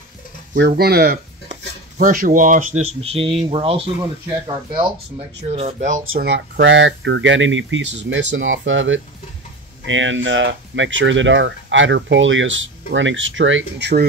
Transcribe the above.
We're going to pressure wash this machine. We're also going to check our belts and make sure that our belts are not cracked or got any pieces missing off of it, and make sure that our idler pulley is running straight and true.